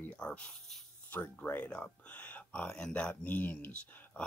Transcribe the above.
are frigged right up. And that means